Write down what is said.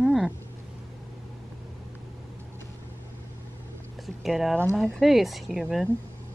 Get out of my face, human.